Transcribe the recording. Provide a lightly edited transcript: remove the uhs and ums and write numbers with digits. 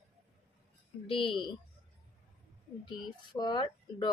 D, D for dog.